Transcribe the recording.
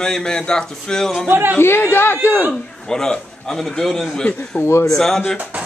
Main man, Dr. Phil. I'm in the building. Yeah, doctor. What up? I'm in the building with Sonder.